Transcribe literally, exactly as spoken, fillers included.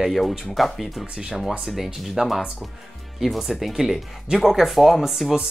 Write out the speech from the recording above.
Aí é o último capítulo, que se chama O Acidente de Damasco, e você tem que ler. De qualquer forma, se você